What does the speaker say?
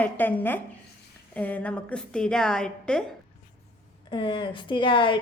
തന്നെ നമുക്ക് സ്ഥിരമായിട്ട്.